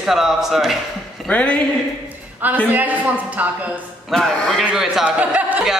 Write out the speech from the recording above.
Cut off, sorry. Ready? Honestly, I just want some tacos. All right, we're going to go get tacos.